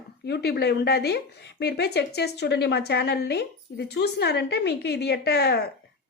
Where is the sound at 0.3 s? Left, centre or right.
Left.